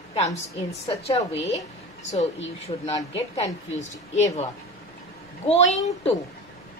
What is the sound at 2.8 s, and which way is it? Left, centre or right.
A woman's voice, left.